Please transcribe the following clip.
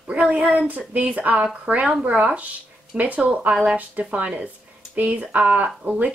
Brilliant! These are Crown Brush Metal Eyelash Definers. These are